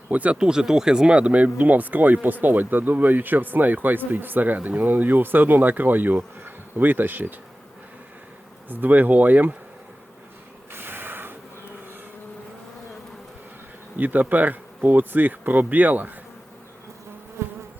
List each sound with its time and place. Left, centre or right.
0.1 s speech: right
0.3 s speech: centre; by 7.3 s right
8.7 s speech: right
10.7 s snort: right
13.9 s speech: right
17.4 s bee: right